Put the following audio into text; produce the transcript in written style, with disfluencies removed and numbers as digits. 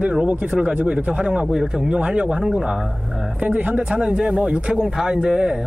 로봇 기술을 가지고 이렇게 활용하고 이렇게 응용하려고 하는구나. 그러니까 이제 현대차는 이제 뭐 육해공 다 이제.